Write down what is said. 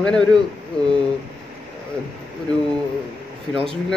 അങ്ങനെ ഒരു ഫിലോസഫിക്കൽ.